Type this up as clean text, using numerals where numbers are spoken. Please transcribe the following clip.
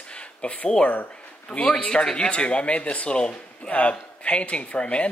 Before we even started YouTube, I made this little painting for Amanda.